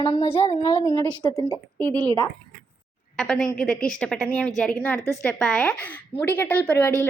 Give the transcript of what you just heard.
വെച്ചാൽ നിങ്ങൾ നിങ്ങളുടെ ഇഷ്ടത്തിന്റെ രീതിയിലിടാം. അപ്പം നിങ്ങൾക്ക് ഇതൊക്കെ ഇഷ്ടപ്പെട്ടെന്ന് ഞാൻ വിചാരിക്കുന്നു. അടുത്ത സ്റ്റെപ്പായ മുടികെട്ടൽ പരിപാടിയിൽ.